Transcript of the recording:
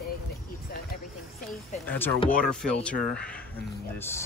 That's our water filter, and this.